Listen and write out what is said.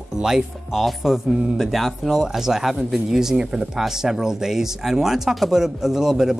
Life off of modafinil, as I haven't been using it for the past several days, and I want to talk about a little bit.